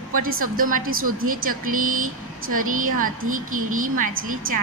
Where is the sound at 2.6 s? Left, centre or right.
Right.